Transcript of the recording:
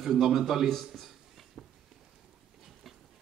Fundamentalist.